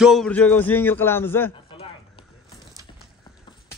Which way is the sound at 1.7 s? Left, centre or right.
Centre.